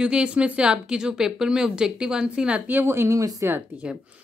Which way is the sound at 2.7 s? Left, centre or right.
Right.